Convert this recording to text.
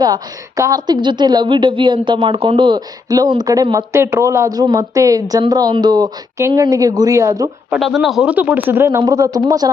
ಕಾರ್ತಿಕ್ ಜೊತೆ lovey dovey ಅಂತ ಮಾಡಿಕೊಂಡು ಎಲ್ಲೋ ಒಂದು ಕಡೆ ಮತ್ತೆ ಟ್ರೋಲ್ ಆದರು, ಮತ್ತೆ ಜನರ ಒಂದು ಕೆಂಗಣ್ಣಿಗೆ ಗುರಿಯಾದರು. ಬಟ್ ಅದನ್ನು ಹೊರತುಪಡಿಸಿದ್ರೆ ನಮ್ರತಾ ತುಂಬ ಚೆನ್ನಾಗಿ.